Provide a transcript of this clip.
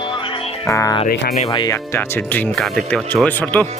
আর এখানে ভাই একটা আছে ড্রিম কার, দেখতে পাচ্ছ। ওই শর্ত।